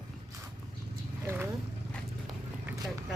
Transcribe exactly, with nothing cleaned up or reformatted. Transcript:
เออ แต่